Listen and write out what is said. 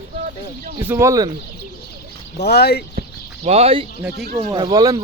কিছু বলেন। ভাই। ভাই। না কি কম? হ্যাঁ, বলেন।